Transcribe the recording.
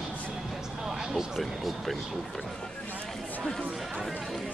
Open, open, open.